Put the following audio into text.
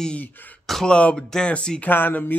club, dancey kind of music.